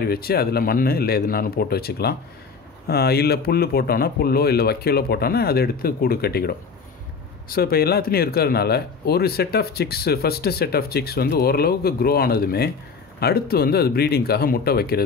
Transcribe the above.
வச்சு அதில் மண் இல்லை எதுனாலும் போட்டு வச்சுக்கலாம். இல்லை புல் போட்டோன்னா புல்லோ இல்லை வைக்கோலோ போட்டோன்னா அதை எடுத்து கூடு கட்டிக்கிடும். ஸோ இப்போ எல்லாத்துலேயும் இருக்கிறதுனால ஒரு set of chicks, first set of chicks வந்து ஓரளவுக்கு க்ரோ ஆனதுமே அடுத்து வந்து அது ப்ரீடிங்காக முட்டை வைக்கிறது.